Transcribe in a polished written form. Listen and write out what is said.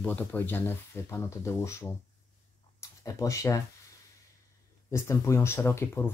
Było to powiedziane w Panu Tadeuszu w eposie. Występują szerokie porównania.